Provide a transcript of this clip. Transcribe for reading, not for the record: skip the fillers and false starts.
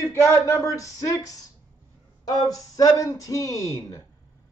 We've got numbered 6 of 17.